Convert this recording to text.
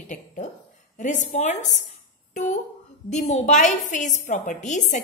Detector responds to the mobile phase properties such